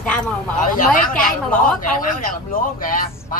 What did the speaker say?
Sao mà bỏ mê chay mà bỏ coi. Lúa kìa.